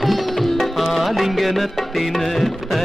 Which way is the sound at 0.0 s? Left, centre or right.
Centre.